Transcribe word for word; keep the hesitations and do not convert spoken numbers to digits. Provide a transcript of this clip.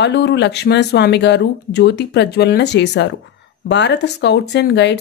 ఆలూరు లక్ష్మణస్వామి గారు జ్యోతి ప్రజ్వలన చేశారు. భారత scouts and guides.